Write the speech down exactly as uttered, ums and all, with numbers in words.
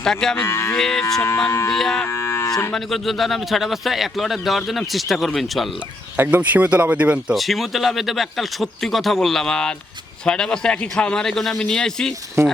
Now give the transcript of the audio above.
তাকে আমি যে সম্মান দিয়া সম্মানী করে আমি ছয়টা বাচ্চা এক লটে দেওয়ার জন্য আমি চেষ্টা করবো ইনশাল্লাহ। একদম সীমিত লাভে দিবেন তো? সীমিত লাভে দেবো, এককাল সত্যি কথা বললাম। আর ছয়টা বাচ্চা একই খামারে আমি নিয়ে আসি।